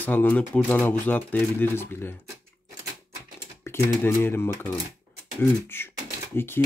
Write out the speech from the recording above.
Sallanıp buradan havuza atlayabiliriz bile. Bir kere deneyelim bakalım. 3, 2.